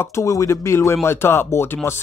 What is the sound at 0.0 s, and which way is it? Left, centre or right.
Speech, left.